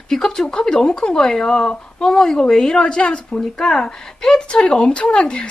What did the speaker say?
B컵 치고 컵이 너무 큰 거예요. 어머, 이거 왜 이러지 하면서 보니까 페이드 처리가 엄청나게 되어